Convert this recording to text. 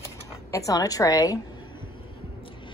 It's on a tray.